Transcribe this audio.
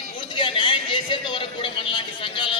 పూర్తిగా న్యాయం చేసేంత వరకు కూడా మనలాంటి సంఘాల.